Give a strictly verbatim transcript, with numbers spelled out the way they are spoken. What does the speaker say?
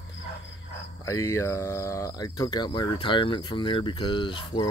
I, uh, I took out my retirement from there because four.